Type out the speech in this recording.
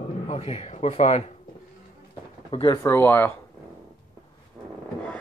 Okay, we're fine. We're good for a while.